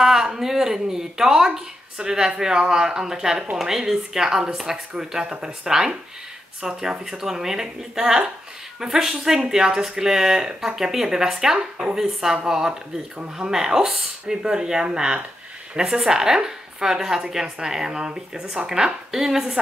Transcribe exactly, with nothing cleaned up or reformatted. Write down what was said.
Nu är det en ny dag, så det är därför jag har andra kläder på mig. Vi ska alldeles strax gå ut och äta på restaurang. Så att jag har fixat ordning mig lite här. Men först så tänkte jag att jag skulle packa B B-väskan och visa vad vi kommer ha med oss. Vi börjar med necessären, för det här tycker jag nästan är en av de viktigaste sakerna. I necessären